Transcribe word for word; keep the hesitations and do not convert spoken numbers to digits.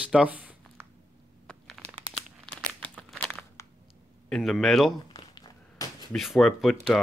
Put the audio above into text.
Stuff in the metal before I put uh,